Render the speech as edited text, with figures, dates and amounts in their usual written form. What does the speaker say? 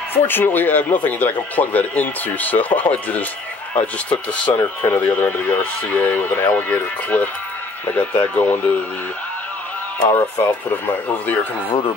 Fortunately, I have nothing that I can plug that into, so all I did is I just took the center pin of the other end of the RCA with an alligator clip. I got that going to the RF output of my over-the-air converter.